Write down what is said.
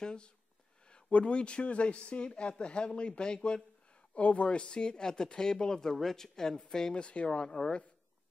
Would we choose a seat at the heavenly banquet over a seat at the table of the rich and famous here on earth?